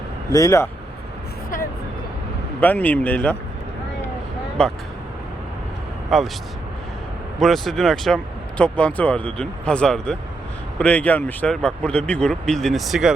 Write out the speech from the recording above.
Leyla. Ben miyim Leyla? Bak. Al işte. Burası dün akşam toplantı vardı dün. Pazardı. Buraya gelmişler. Bak burada bir grup bildiğiniz sigara.